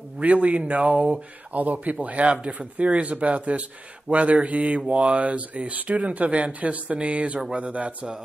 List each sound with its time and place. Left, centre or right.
0.2 s speech: right
1.5 s speech: right
2.0 s speech: right